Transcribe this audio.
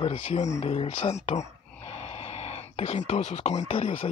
Versión del santo. Dejen todos sus comentarios ahí.